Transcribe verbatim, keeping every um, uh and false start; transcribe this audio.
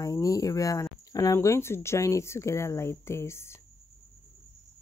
My knee area, and I'm going to join it together like this.